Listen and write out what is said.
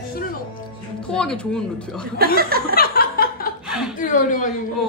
술을 먹. 토하기 좋은 루트야. 미끌거려가지고.